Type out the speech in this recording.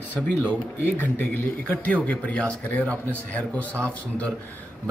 सभी लोग 1 घंटे के लिए इकट्ठे होकर प्रयास करें और अपने शहर को साफ सुंदर।